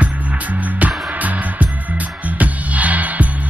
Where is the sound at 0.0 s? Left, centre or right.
Right.